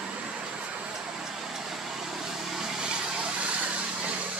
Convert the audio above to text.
(no speech)